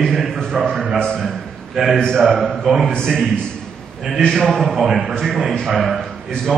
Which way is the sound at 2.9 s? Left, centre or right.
Centre.